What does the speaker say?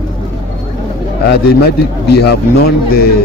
They might be have known the